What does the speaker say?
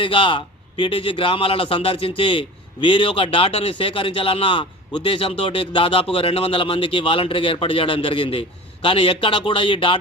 PTG గ్రామాలలో సందర్శించి వీరి యొక్క డాటాని సేకరించాలన్న ఉద్దేశంతో దాదాపుగా 200 మందికి వాలంటీర్గా ఏర్పాటు చేయడం జరిగింది. కానీ ఎక్కడ కూడా ఈ డాటా.